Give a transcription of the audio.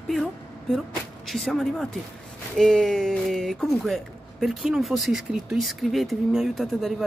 Però ci siamo arrivati. E comunque, per chi non fosse iscritto, iscrivetevi, mi aiutate ad arrivare.